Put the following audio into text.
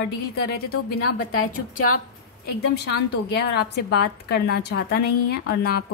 Deal कर रहे थे तो बिना बताए चुपचाप एकदम शांत हो गया है और आपसे बात करना चाहता नहीं है और ना आपको।